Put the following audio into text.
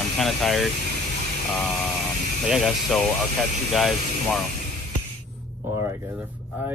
I'm kind of tired. But yeah, guys, so I'll catch you guys tomorrow. All right, guys, I